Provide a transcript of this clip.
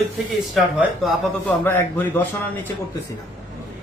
থেকে স্টার্ট হয়। তো আপাতত আমরা 1 ভরি 10 আনার নিচে করতেছি না।